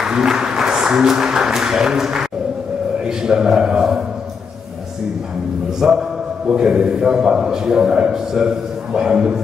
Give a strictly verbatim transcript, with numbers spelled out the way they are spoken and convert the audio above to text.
للسي بوشعيب. عشنا معها مع السيد محمد مرزاق، وكذلك بعض الأشياء مع الأستاذ محمد.